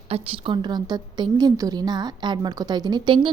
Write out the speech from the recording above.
ಹಚ್ಚಿಟ್ಕೊಂಡಿರೋಂಥ ತೆಂಗಿನ ತುರಿನ ಆ್ಯಡ್ ಮಾಡ್ಕೋತಾ ಇದ್ದೀನಿ. ತೆಂಗಿನ.